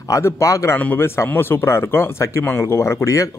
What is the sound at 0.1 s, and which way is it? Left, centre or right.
A man's voice, left.